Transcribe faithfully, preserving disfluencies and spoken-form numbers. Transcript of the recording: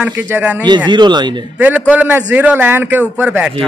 की जगह नहीं है। ये जीरो लाइन है। बिल्कुल, मैं जीरो लाइन के ऊपर बैठा।